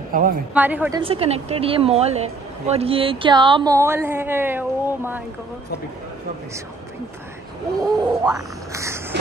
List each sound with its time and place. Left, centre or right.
0.1 s speech: right
0.6 s a woman's voice: centre
7.8 s a sound: centre